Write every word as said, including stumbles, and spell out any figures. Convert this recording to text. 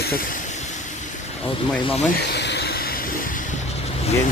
Od mojej mamy. Więc